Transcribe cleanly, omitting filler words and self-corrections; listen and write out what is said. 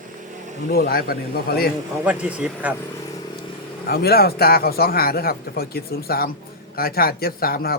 มึงดูหลายประเด็นบ่พอลี่ ของวันที่ 10ครับ เอามีลาวสตาร์เขา25ด้วยครับเฉพาะกิจ03กาชาติ73นะครับ